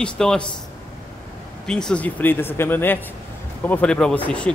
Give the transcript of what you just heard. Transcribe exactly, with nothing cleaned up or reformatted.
Estão as pinças de freio dessa caminhonete. Como eu falei pra você, chegou.